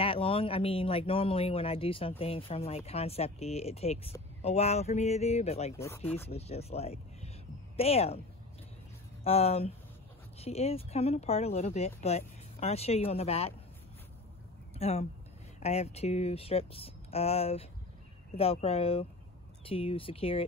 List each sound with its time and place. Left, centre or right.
0.0 s speech: centre
5.8 s speech: centre
6.2 s speech: centre
9.2 s speech: centre
14.8 s speech: centre